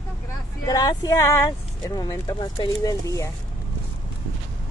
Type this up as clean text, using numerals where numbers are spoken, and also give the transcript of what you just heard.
Gracias. Gracias. El momento más feliz del día.